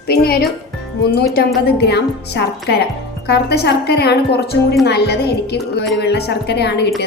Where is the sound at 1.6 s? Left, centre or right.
Left.